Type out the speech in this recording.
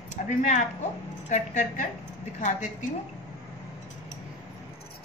अभी मैं आपको कट कर कर दिखा देती हूँ।